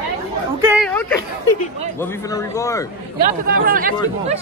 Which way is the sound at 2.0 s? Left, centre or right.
Centre.